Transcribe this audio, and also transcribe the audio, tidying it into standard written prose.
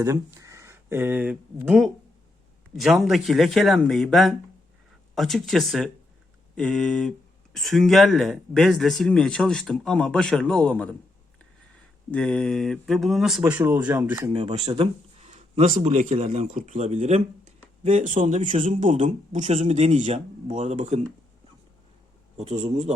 Dedim. Bu camdaki lekelenmeyi ben açıkçası süngerle, bezle silmeye çalıştım ama başarılı olamadım. Ve bunu nasıl başarılı olacağımı düşünmeye başladım. Nasıl bu lekelerden kurtulabilirim? Ve sonunda bir çözüm buldum. Bu çözümü deneyeceğim. Bu arada bakın, vatozumuz da